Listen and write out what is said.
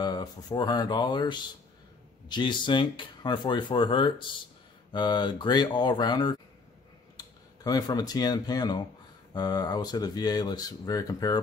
For $400, Gsync, 144 hertz, great all-rounder. Coming from a TN panel, I would say the VA looks very comparable.